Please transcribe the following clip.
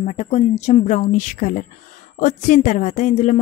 అనమాట, కొంచెం brownish colour వచ్చిన తర్వాత ఇందులో.